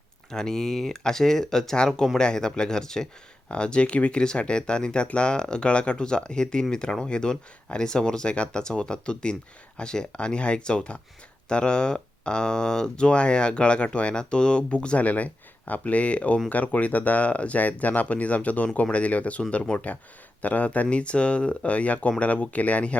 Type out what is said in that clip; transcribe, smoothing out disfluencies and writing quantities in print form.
आणि असे चार कोंबड्या आहेत आपल्या घरचे, जे की विक्रीसाठी आहेत. आणि त्यातला गळाकाटूचा हे तीन मित्रांनो, हे दोन आणि समोरचा एक आत्ताचा होता तो तीन असे, आणि हा एक चौथा. तर जो आहे हा गळाकाटू आहे ना, तो बुक झालेला आहे. आपले ओमकार कोळीदादा जे आहेत, ज्यांना आपण निजामच्या दोन कोंबड्या दिल्या होत्या सुंदर मोठ्या, तर त्यांनीच या कोंबड्याला बुक केले आणि ह्या.